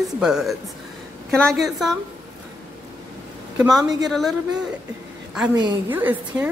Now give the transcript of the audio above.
Buds. Can I get some? Can mommy get a little bit? I mean, you is tearing.